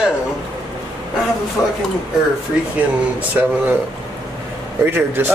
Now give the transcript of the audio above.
I have a fucking, or freaking 7-Up. Right there, just.